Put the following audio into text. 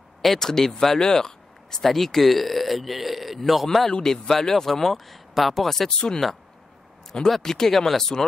être des valeurs, c'est-à-dire que normales ou des valeurs vraiment par rapport à cette sunna. On doit appliquer également la sunna.